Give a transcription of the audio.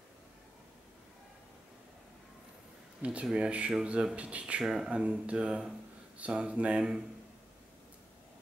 It will show the picture and the song's name.